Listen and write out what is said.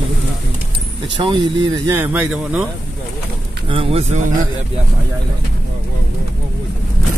အချောင်းကြီးလေးနဲ့ရရင်မိုက်တယ်ပေါ့နော်။ဝတ်စုံနဲ့ ပြန်ပါရိုက်လို့။